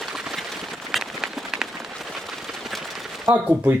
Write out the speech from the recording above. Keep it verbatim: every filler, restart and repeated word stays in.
А купити